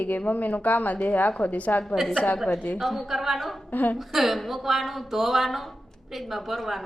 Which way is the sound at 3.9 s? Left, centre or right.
Centre.